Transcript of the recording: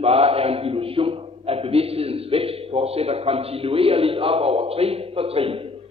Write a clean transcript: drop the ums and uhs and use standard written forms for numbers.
Bare er en illusion, at bevidsthedens vækst fortsætter kontinuerligt op over trin for trin.